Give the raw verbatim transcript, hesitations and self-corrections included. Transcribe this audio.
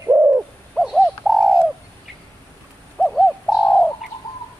(no speech)